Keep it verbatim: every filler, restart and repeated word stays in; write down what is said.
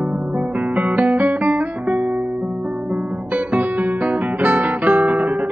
(no speech)